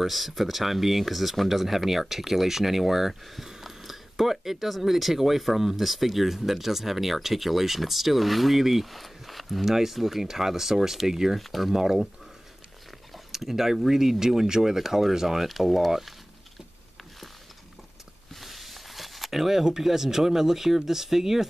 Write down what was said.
For the time being, because this one doesn't have any articulation anywhere. But it doesn't really take away from this figure that it doesn't have any articulation. It's still a really nice looking Tylosaurus figure or model. And I really do enjoy the colors on it a lot. Anyway, I hope you guys enjoyed my look here of this figure.